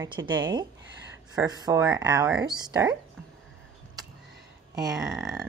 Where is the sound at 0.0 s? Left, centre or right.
Centre.